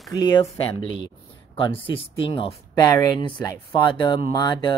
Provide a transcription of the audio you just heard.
Nuclear family, consisting of parents like father, mother,